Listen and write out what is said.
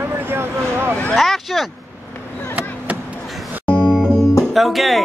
Action! Okay.